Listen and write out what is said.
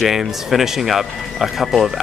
James finishing up a couple of